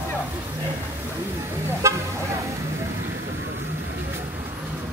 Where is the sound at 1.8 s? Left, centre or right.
Right.